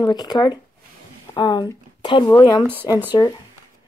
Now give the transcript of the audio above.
Rookie card. Ted Williams insert.